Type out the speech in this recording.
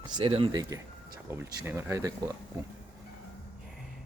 세련되게 작업을 진행을 해야 될 것 같고.